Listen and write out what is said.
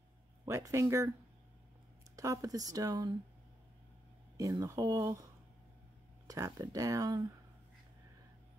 Wet finger, top of the stone, in the hole, tap it down.